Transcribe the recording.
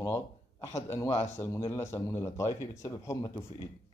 أحد أنواع السالمونيلا، Salmonella typhi، بتسبب حمى تيفوئيد.